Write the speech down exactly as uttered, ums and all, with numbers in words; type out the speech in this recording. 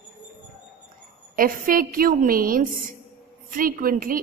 F A Q means frequently.